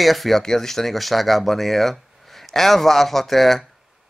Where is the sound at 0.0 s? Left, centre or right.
Centre.